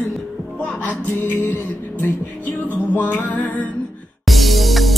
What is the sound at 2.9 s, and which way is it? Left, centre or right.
Music, centre.